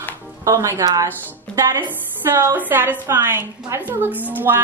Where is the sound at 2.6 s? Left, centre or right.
Right.